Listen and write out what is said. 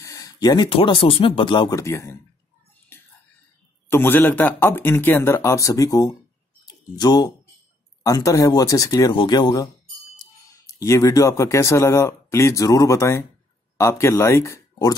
यानी थोड़ा सा उसमें बदलाव कर दिया है। तो मुझे लगता है अब इनके अंदर आप सभी को जो अंतर है वो अच्छे से क्लियर हो गया होगा। ये वीडियो आपका कैसा लगा प्लीज जरूर बताएं। आपके लाइक और